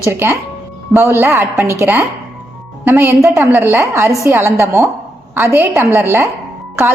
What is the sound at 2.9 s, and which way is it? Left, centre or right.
A woman's voice, right.